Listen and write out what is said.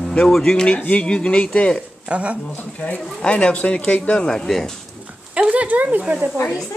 In other words, you can eat that. Uh-huh. I ain't never seen a cake done like that. It was at Jeremy's birthday party.